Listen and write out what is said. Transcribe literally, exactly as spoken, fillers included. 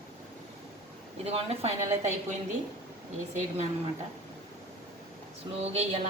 ఇదిగోండి, ఫైనల్ అయితే అయిపోయింది. వేసేయడమే అనమాట. స్లోగా వేయాలి.